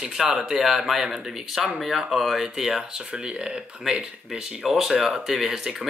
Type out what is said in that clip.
Klart, og det er, at mig og Amanda, vi er ikke sammen mere, og det er selvfølgelig af privatmæssige årsager, og det vil jeg helst ikke komme.